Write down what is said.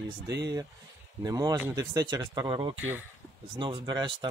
Їзди, не можна, ти все через пару років знов збереш там.